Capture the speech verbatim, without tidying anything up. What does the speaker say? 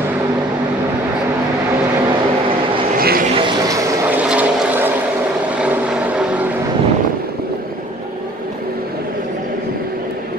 (no speech)